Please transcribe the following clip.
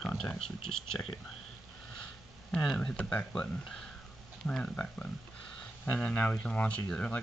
Contacts, we just check it. And then we hit the back button. And the back button. And then now we can launch it either like.